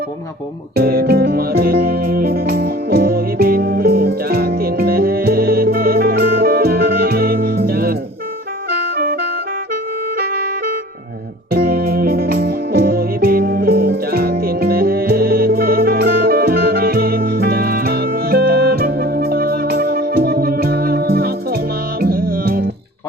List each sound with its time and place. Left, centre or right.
0.8 s music: right
11.5 s music: right